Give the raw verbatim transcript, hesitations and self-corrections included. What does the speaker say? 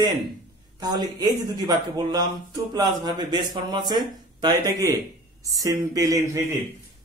তাহলে এই যে দুটি বাক্য বললাম, টু প্লাস ভার্বের বেস ফর্ম আছে, তাই এটাকে সিম্পল ইনফিনিটিভ।